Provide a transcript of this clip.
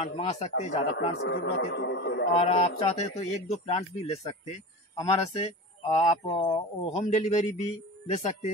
मंगा सकते हैं, ज़्यादा प्लांट्स की ज़रूरत है तो, और आप चाहते हैं तो एक दो प्लांट्स भी ले सकते हैं हमारे से। आप होम डिलीवरी भी ले सकते।